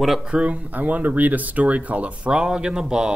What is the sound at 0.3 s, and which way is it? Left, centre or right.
Speech, centre.